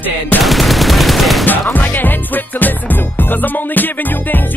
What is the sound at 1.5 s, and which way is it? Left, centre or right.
Music, left.